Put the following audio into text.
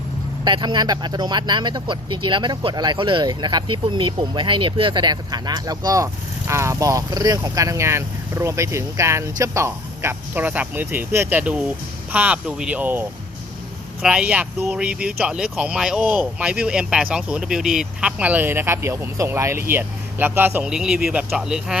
แต่ทำงานแบบอัตโนมัตินะไม่ต้องกดจริงๆแล้วไม่ต้องกดอะไรเขาเลยนะครับที่ปุ่มมีปุ่มไว้ให้เนี่ยเพื่อแสดงสถานะ แล้วก็ บอกเรื่องของการทำงานรวมไปถึงการเชื่อมต่อกับโทรศัพท์มือถือเพื่อจะดูภาพดูวิดีโอ ใครอยากดูรีวิวเจาะลึกของ MyView M820WD ทักมาเลยนะครับ เดี๋ยวผมส่งรายละเอียด แล้วก็ส่งลิงก์รีวิวแบบเจาะลึกให